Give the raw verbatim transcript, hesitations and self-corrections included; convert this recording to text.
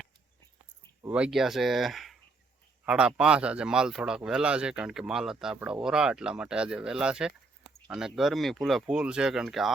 વાગ્યા છે સાડા પાંચ. આજે માલ થોડાક વહેલા છે, કારણ કે માલ હતા આપણા ઓરા, એટલા માટે આજે વહેલા છે. અને ગરમી ફૂલે ફૂલ છે, કારણ કે.